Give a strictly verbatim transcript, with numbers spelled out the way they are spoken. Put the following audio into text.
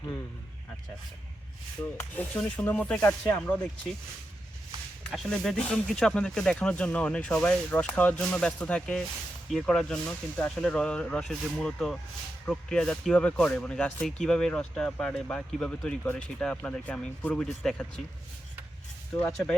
হুম। আচ্ছা আচ্ছা, তো দেখছি উনি সুন্দর মতোই কাটছে, আমরাও দেখছি। আসলে ব্যতিক্রম কিছু আপনাদেরকে দেখানোর জন্য, অনেক সবাই রস খাওয়ার জন্য ব্যস্ত থাকে, ইয়ে করার জন্য, কিন্তু আসলে র- রসের যে মূলত প্রক্রিয়াজাত কিভাবে করে, মানে গাছ থেকে কিভাবে রসটা পাড়ে বা কিভাবে তৈরি করে, সেটা আপনাদেরকে আমি পুরো ভিডিওতে দেখাচ্ছি। তো আচ্ছা ভাই।